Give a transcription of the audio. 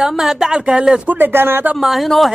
Amaha dacalka ha laysku dheganaada maahinoo.